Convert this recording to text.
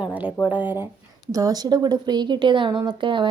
കൂടെ വരാൻ. ദോശയുടെ കൂടെ ഫ്രീ കിട്ടിയതാണോ എന്നൊക്കെ.